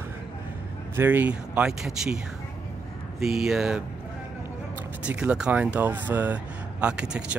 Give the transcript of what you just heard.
Very eye-catchy, the particular kind of architecture.